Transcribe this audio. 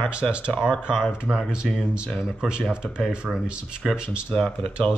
Access to archived magazines, and of course you have to pay for any subscriptions to that, but it tells